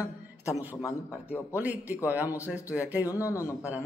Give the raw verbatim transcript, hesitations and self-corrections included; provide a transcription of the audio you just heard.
Estamos formando un partido político, hagamos esto y aquello. No, no, no, para nada.